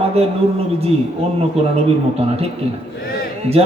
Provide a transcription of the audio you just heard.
আমাদের নূর নবীজি অন্য কোন নবীর মতো না, ঠিক কিনা?